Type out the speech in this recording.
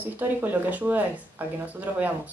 Histórico lo que ayuda es a que nosotros veamos.